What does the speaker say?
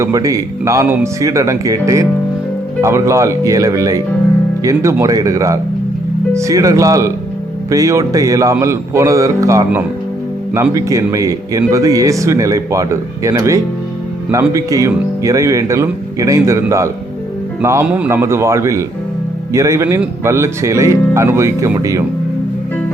படி நான் உம் சீடரிடம் கேட்டேன், அவர்களால் இயலவில்லை என்று முறையிடுகிறார். சீடர்களால் பேயோட்ட இயலாமல் போனதற்கு காரணம் நம்பிக்கையின்மையே என்பது இயேசு நிலைப்பாடு. எனவே நம்பிக்கையும் இறைவேண்டலும் இணைந்திருந்தால் நாமும் நமது வாழ்வில் இறைவனின் வல்ல செயலை அனுபவிக்க முடியும்.